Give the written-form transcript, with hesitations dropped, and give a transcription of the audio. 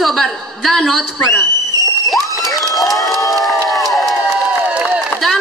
Oktobar, dan otpora. Dan